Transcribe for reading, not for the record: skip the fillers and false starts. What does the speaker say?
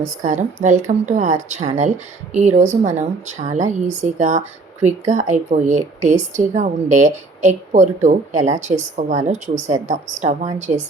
నమస్కారం. Welcome to our channel. ఈరోజు మనం చాలా ఈజీగా, క్విక్గా అయిపోయే, టేస్టీగా ఉండే ఎగ్ పొరుటు ఎలా చేసుకోవాలో చూసేద్దాం. స్టవ్ ఆన్ చేసి.